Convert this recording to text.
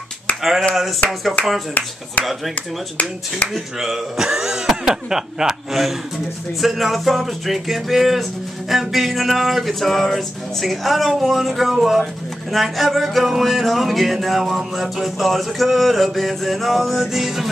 All right, this song's called Farm It's about drinking too much and doing too many drugs. All right. Sitting on the front porch drinking beers and beating on our guitars, singing I don't want to grow up and I ain't ever going home again. Now I'm left with all I could have been and all of these.